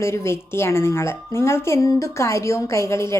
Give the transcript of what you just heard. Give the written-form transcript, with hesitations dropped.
ഒരു വ്യക്തിയാണ് നിങ്ങൾ. നിങ്ങൾക്ക് എന്തു കാര്യവും കൈകളിൽ.